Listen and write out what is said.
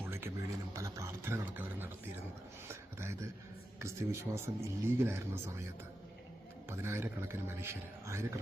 Holy കമ്മ്യൂണിയനും പല പ്രാർത്ഥനകളൊക്കെ അവർ നടത്തിയിരുന്നത്. അതായത് ക്രിസ്ത്യ വിശ്വാസം ഇല്ലീഗലായിരുന്ന സമയത്ത് പതിനായിരക്കണക്കിന് മനുഷ്യർ, ആയിരക്കണക്കിന്.